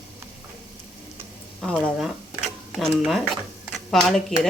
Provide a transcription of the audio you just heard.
அவ்வளோதான், நம்ம பாலக்கீரை.